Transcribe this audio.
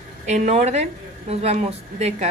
En orden, nos vamos de